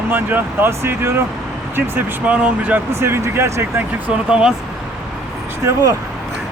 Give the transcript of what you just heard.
Almanca tavsiye ediyorum. Kimse pişman olmayacak. Bu sevinci gerçekten kimse unutamaz. İşte bu.